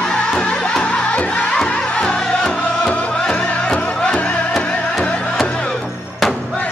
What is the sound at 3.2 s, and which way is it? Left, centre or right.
Music, centre.